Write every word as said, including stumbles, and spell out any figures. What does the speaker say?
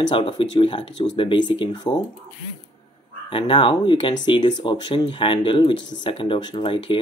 Out of which you will have to choose the basic info. And now you can see this option handle, which is the second option right here.